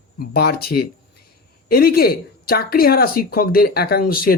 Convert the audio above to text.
বাড়ছে। এদিকে চাকরিহারা শিক্ষকদের একাংশের